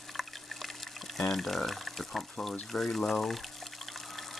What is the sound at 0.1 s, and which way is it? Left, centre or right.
Water, centre.